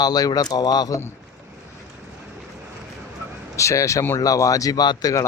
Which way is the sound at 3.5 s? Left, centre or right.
Left.